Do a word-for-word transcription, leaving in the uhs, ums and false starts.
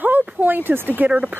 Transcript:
Whole point is to get her to